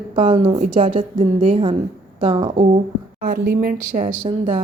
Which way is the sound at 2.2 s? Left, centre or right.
Centre.